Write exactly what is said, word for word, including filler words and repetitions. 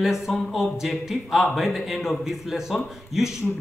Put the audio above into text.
Lesson objective, uh, by the end of this lesson, you should